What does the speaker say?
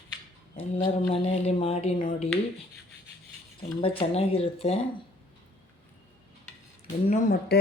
ಎಲ್ಲರೂ ಮನೆಯಲ್ಲಿ ಮಾಡಿ ನೋಡಿ, ತುಂಬ ಚೆನ್ನಾಗಿರುತ್ತೆ. ಇನ್ನೂ ಮೊಟ್ಟೆ.